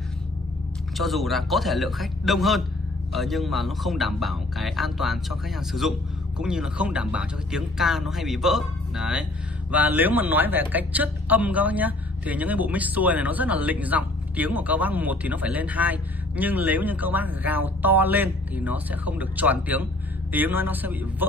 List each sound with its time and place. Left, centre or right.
0.9 s a man's voice: centre